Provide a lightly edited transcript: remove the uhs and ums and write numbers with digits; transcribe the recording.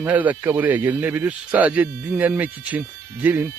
Her dakika buraya gelinebilir. Sadece dinlenmek için gelin.